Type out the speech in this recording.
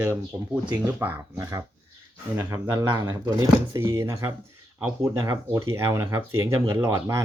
ดิมผมพูดจริงหรือเปล่านะครับ นี่นะครับ ด้านล่างนะครับ ตัวนี้เป็น C นะครับ output นะครับ OTL นะครับ เสียงจะเหมือนหลอดมาก